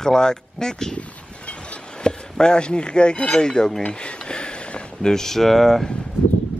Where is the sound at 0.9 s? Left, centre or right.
Left.